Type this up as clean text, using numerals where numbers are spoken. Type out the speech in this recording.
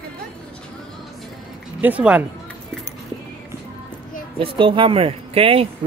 This one. Let's go hammer, okay?